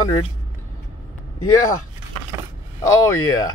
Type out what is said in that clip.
Yeah. Oh yeah.